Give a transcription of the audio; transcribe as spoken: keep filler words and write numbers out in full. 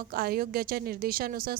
आयोगाच्या निर्देशानुसार.